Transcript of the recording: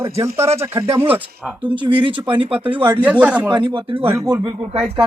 जलताराच्या खड्ड्यामुळेच तुमची विहिरीची पाणी पातळी वाढली, बोरची पाणी पातळी वाढली. बिलकुल बिलकुल, काहीच.